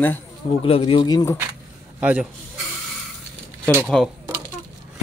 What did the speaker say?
ना भूख लग रही होगी इनको। आ जाओ, चलो खाओ।